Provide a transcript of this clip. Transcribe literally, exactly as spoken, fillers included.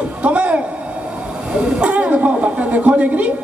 ତମେ ବାଟେ ଦେଖ, ବାଟେ ଦେଖ ଯାଇକିରି।